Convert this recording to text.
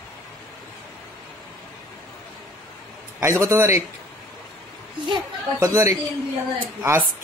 আইজ কত তারিখ? কত তারিখ? আজ।